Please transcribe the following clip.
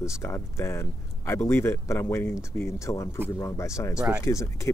This God, then I believe it, but I'm waiting to be until I'm proven wrong by science, which isn't.